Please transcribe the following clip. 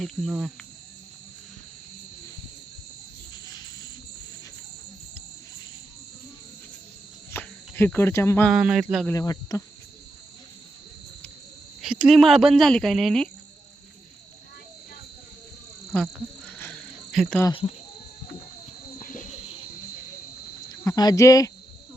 इथनं. इकडच्या मानायत लागले वाटतं. इथली माळ बंद झाली काय नाही? नाही हा का? इथं असं अजय.